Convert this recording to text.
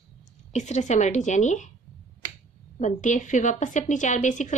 इस तरह से हमारी डिजाइन ये बनती है। फिर वापस से अपनी 4 बेसिक।